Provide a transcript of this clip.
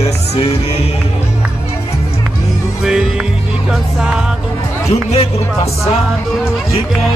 Serei Mundo ferido e cansado de um negro passado de guerra.